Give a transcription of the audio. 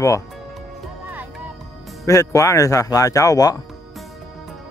บ่ คือเฮ็ดกว้างเลยซะ หลายเจ้าบ่